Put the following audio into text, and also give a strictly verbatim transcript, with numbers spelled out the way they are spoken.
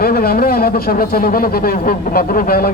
এবং আমরা আমাদের সর্বোচ্চ লেভেলে যেটা এসবির মাধ্যমে দেওয়া লাগে।